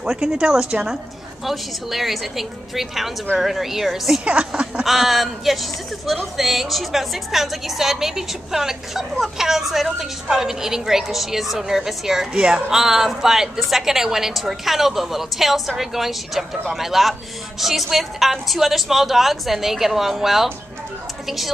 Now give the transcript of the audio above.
What can you tell us, Jenna? Oh, she's hilarious. I think 3 pounds of her are in her ears. Yeah. Yeah, she's just this little thing. She's about 6 pounds, like you said. Maybe she put on a couple of pounds. I don't think she's probably been eating great because she is so nervous here. Yeah. But the second I went into her kennel, the little tail started going. She jumped up on my lap. She's with two other small dogs, and they get along well. I think she's